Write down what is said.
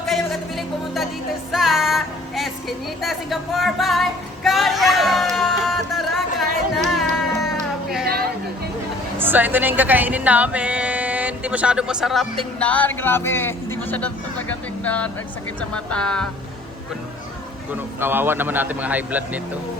Kayo magkatubiling pumunta dito sa Eskinita, Singapore by Korea! Tara, kain na! Okay. So ito na yung kakainin namin. Hindi masyado masarap tingnan. Grabe. Hindi masyado talaga tingnan. Ang sakit sa mata. Kawawa naman natin mga high blood nito.